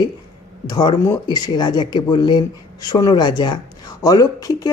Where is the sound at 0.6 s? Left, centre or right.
Centre.